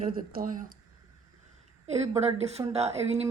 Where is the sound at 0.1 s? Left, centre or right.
Right.